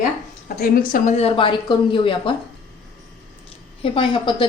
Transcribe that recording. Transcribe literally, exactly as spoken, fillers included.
आता हे मिक्सरमध्ये जर बारीक करून घेऊया आपण. हे पहा, ह्या पद्धती.